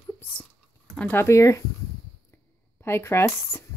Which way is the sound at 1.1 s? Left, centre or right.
Left.